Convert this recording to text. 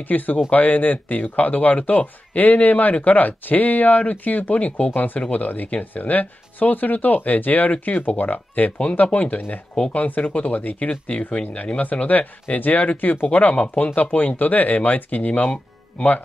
スゴカ ANA っていうカードがあると、ANA マイルから JR キューポに交換することができるんですよね。そうすると、JR キューポから、ポンタポイントにね、交換することができるっていう風になりますので、JR キューポから、ポンタポイントで、毎月2万